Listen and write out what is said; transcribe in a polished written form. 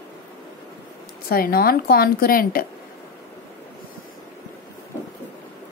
Sorry, non concurrent.